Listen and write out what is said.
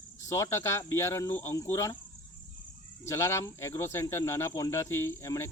100% બિયારણનું અંકુરણ Jalaram agro centre નાના પોંઢાથી એમણે.